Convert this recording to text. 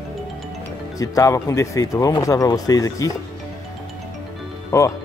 Que tava com defeito. Vou mostrar pra vocês aqui. Ó.